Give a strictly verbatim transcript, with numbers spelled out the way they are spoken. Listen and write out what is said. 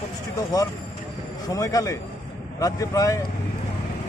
প্রতিষ্ঠিত হওয়ার সময়কালে রাজ্যে প্রায়।